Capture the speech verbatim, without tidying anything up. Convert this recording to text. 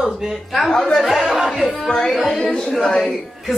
Bitch. I was gonna say, you spray, like.